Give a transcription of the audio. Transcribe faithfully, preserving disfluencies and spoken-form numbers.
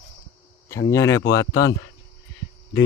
작년에 보았던.